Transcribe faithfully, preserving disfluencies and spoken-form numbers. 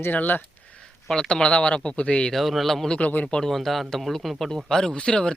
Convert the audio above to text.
நல்லா பழத்த மழை தான் வரப்போகுது. ஏதோ ஒரு நல்லா முள்ளுக்குள்ளே போய் பாடுவோம் தான் அந்த முள்ளுக்குள்ள பாடுவோம். பாரு உசுரை.